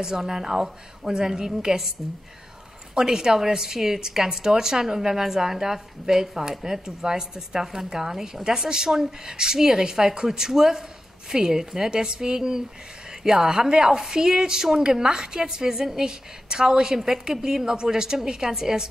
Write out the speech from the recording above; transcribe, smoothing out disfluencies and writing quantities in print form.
Sondern auch unseren lieben Gästen. Und ich glaube, das fehlt ganz Deutschland und wenn man sagen darf, weltweit. Ne? Du weißt, das darf man gar nicht. Und das ist schon schwierig, weil Kultur fehlt. Ne? Deswegen, ja, haben wir auch viel schon gemacht jetzt. Wir sind nicht traurig im Bett geblieben, obwohl das stimmt nicht ganz. Erst.